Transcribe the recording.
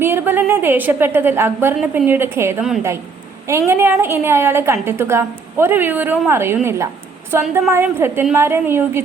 ബീർബലിനെ ദേഷ്യപ്പെട്ടതിൽ അക്ബറിന് പിന്നീട് ഖേദമുണ്ടായി. എങ്ങനെയാണ് ഇനി അയാളെ കണ്ടെത്തുക? ഒരു വിവരവും അറിയുന്നില്ല. സ്വന്തമായും ഭൃത്യന്മാരെ നിയോഗിച്ചു.